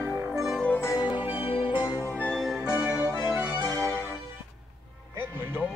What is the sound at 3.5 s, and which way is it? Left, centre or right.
Music, right.